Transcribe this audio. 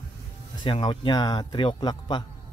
Kasi ang out niya 3 o'clock pa.